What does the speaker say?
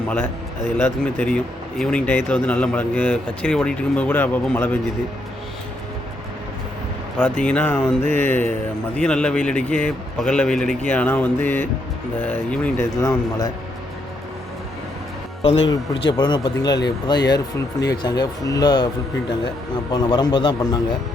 மழை, அது எல்லாத்துக்குமே தெரியும். ஈவினிங் டயத்தில் வந்து நல்ல மழை. இங்கே கச்சேரி ஓடிட்டு இருக்கும்போது கூட அப்பப்போ மழை பெஞ்சுது. பார்த்தீங்கன்னா வந்து மதியம் நல்ல வெயில் அடிக்க, பகலில் வெயில் அடிக்க, ஆனால் வந்து இந்த ஈவினிங் டயத்தில் தான் வந்து மழை. குழந்தைங்களுக்கு பிடிச்ச பலூனை பார்த்தீங்களா இல்லையா? இப்போ தான் ஏர் ஃபுல் பண்ணி வச்சாங்க, ஃபுல்லாக ஃபுல் பண்ணிட்டாங்க. அப்போ நான் வரும்போது தான் பண்ணாங்க.